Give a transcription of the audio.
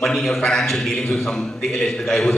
Money or financial dealings with the alleged, the guy who's